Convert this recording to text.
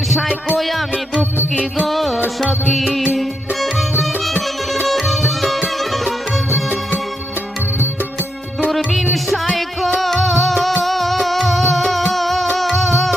সাই কই আমি দুঃখী গো সখী। দূরবীন সাই।